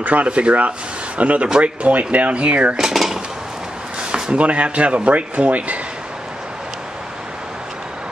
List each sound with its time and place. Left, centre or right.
0.0 s speech: right
2.8 s speech: centre
4.1 s speech: right